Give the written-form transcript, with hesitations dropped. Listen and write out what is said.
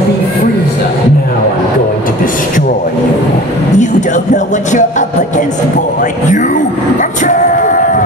Be Frieza. Now I'm going to destroy you. You don't know what you're up against, boy. You attack!